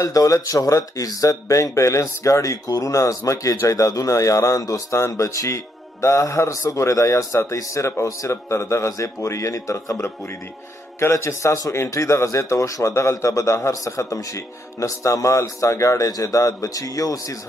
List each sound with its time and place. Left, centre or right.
0.0 s a man's voice: left